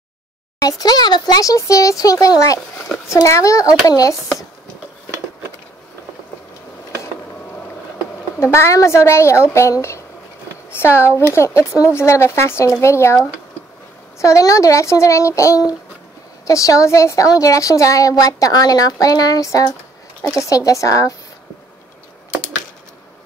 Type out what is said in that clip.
Guys, today I have a flashing series twinkling light. So now we will open this. The bottom is already opened, so it moves a little bit faster in the video. So there are no directions or anything. Just shows this. The only directions are what the on and off button are. So let's just take this off.